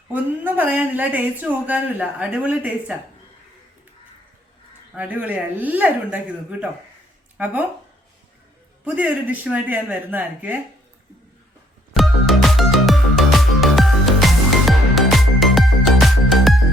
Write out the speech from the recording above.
ഒന്നും പറയാനില്ല, ടേസ്റ്റ് നോക്കാനുമില്ല, അടിപൊളി ടേസ്റ്റാ, അടിപൊളിയാ. എല്ലാവരും ഉണ്ടാക്കി നോക്കൂ കേട്ടോ. അപ്പോൾ പുതിയൊരു ഡിഷുമായിട്ട് ഞാൻ വരുന്നതായിരിക്കുമേ.